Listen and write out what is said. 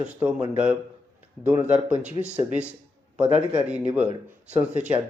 गणेशोत्सव मंडळ 2025-26 पदाधिकारी निवड संस्थेचे.